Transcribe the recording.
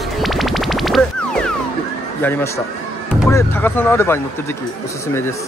これやりました。これ高さのある場に乗ってる時おすすめです。